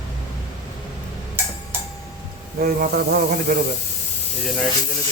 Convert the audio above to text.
ওই মাথাটা ধরো, ওখানে বেরোবে। এই যে নাইট্রোজেনের।